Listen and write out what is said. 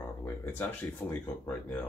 Properly. It's actually fully cooked right now.